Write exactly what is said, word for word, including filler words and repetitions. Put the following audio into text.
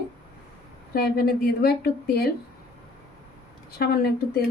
Fry প্যানে দিয়ে দেবো একটু তেল, সামান্য একটু তেল।